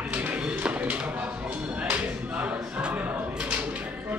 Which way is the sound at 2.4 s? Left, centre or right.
Centre.